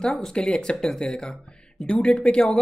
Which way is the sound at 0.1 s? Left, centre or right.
Centre.